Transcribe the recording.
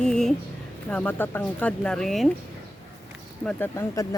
Na matatangkad na rin. Matatangkad na.